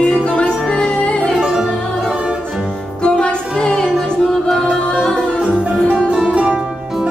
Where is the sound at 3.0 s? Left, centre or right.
Centre.